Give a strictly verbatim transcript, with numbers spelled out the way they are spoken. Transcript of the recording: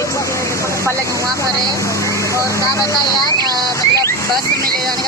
पलक वहाँ पर है। और क्या बता यार, आ, मतलब बस में ले जाने का।